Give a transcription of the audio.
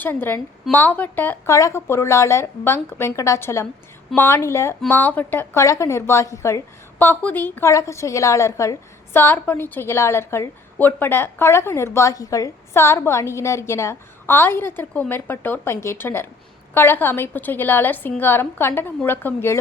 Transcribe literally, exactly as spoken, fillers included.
சந்திரன், மாவட்ட கழக பொருளாளர் பங்க் வெங்கடாச்சலம், மாநில மாவட்ட கழக நிர்வாகிகள், பகுதி கழக செயலாளர்கள், சார்பணி செயலாளர்கள் உட்பட கழக நிர்வாகிகள், சார்பு அணியினர் என ஆயிரத்திற்கும் மேற்பட்டோர் பங்கேற்றனர். கழக அமைப்பு செயலாளர் சிங்காரம் கண்டன முழக்கம் எழு.